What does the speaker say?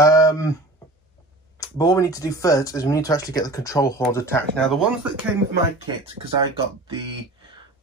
But what we need to do first is we need to actually get the control horns attached. Now, the ones that came with my kit, because I got the